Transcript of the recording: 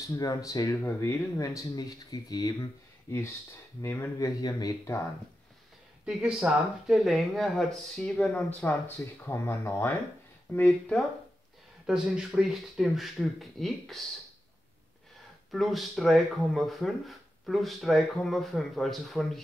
Müssen wir uns selber wählen, wenn sie nicht gegeben ist. Nehmen wir hier Meter an. Die gesamte Länge hat 27,9 Meter. Das entspricht dem Stück x plus 3,5 plus 3,5, also von